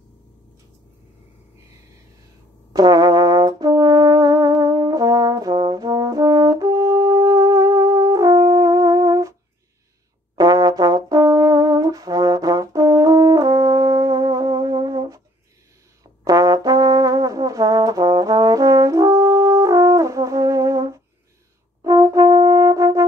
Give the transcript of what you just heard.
(no speech)